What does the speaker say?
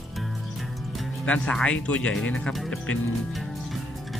ด้านซ้ายตัวใหญ่นี่นะครับ จะเป็น